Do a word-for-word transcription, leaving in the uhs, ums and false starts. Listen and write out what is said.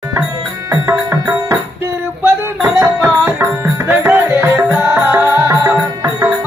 திருப்பதி மலை வாழும் வெங்கடேசா.